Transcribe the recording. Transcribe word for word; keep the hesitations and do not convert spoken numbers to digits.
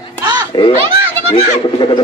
Iya, kita ikut.